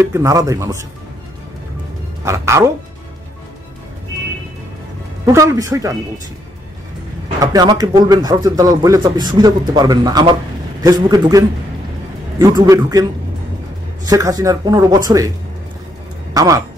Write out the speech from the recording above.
নাড়া দেয় মানুষের। আর আরো টোটাল বিষয়টা আমি বলছি, আপনি আমাকে বলবেন ভারতের দালাল বলে তো আপনি সুবিধা করতে পারবেন না। আমার ফেসবুকে ঢুকেন, ইউটিউবে ঢুকেন, শেখ হাসিনার 15 বছরে আমার।